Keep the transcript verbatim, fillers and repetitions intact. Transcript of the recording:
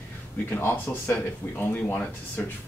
We can also set if we only want it to search